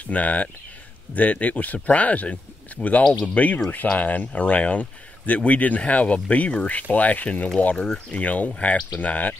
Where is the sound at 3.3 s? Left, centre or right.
Left.